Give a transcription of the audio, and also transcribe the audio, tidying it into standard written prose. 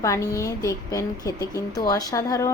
বানিয়ে দেখবেন, খেতে কিন্তু অসাধারণ।